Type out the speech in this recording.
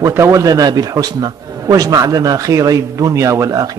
وتولنا بالحسنى، واجمع لنا خيري الدنيا والآخرة.